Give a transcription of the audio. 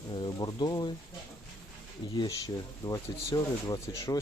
Бордовий. Є ще 27, 26.